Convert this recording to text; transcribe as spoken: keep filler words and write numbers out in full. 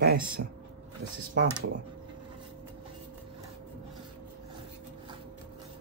Peça, dessa espátula.